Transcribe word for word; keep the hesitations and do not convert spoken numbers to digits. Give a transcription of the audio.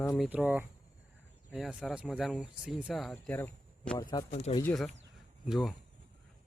મિત્રો, અહીંયા સરસ મજાનું સીન છે. અત્યારે વરસાદ પણ ચડી ગયો છે, જો.